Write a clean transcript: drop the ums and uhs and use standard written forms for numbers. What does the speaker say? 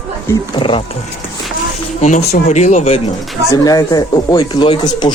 І прапор. Воно все горіло, видно. Земля яка. Ой, піло якесь.